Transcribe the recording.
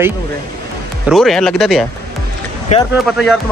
भाई? रो रहे हैं, लगता तो है। खैर तुम्हें पता यार।